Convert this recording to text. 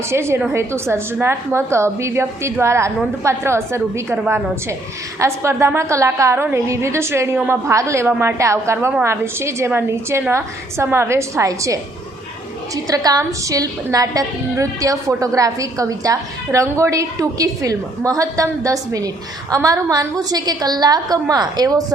છે, જેનો હેતુ સર્જનાત્મક અભિવ્યક્તિ દ્વારા નોંધપાત્ર અસર ઊભી કરવાનો છે. આ સ્પર્ધામાં કલાકારોને વિવિધ શ્રેણીઓમાં ભાગ લેવા માટે આવકારવામાં આવે છે, જેમાં નીચેના સમાવેશ થાય છે: ચિત્રકામ, શિલ્પ, નાટક, નૃત્ય, ફોટોગ્રાફી, કવિતા, રંગોળી, ટૂંકી ફિલ્મ, મહત્તમ 10 મિનિટ. અમારું માનવું છે કે કલામાં એવો.